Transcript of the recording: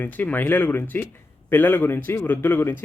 మహిళల గురించి, పిల్లల గురించి, వృద్ధుల గురించి.